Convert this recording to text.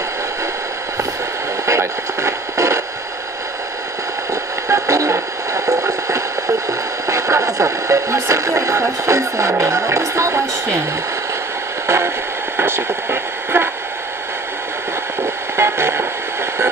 You said you had a question for me. What was the question?